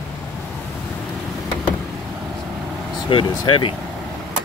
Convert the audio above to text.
This hood is heavy.